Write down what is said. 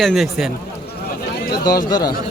নিয়েছেন? 10 ধরা।